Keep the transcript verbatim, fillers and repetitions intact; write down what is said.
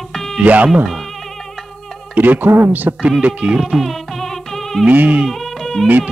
രാമ, രഘുവംശത്തിന്റെ കീർത്തി നീ.